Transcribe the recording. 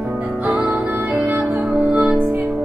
That all I ever wanted.